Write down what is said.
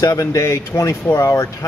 7-day, 24-hour